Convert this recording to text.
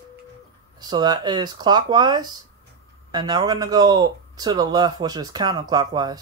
So that is clockwise. And now we're going to go to the left, which is counterclockwise.